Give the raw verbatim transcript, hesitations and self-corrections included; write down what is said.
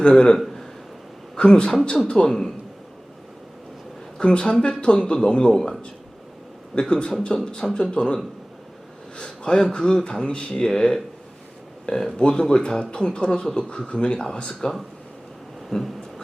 그러면은 금 삼천 톤, 금 삼백 톤도 너무너무 많죠. 근데 금 삼천, 삼천 톤은 과연 그 당시에 모든 걸 다 통 털어서도 그 금액이 나왔을까? 응?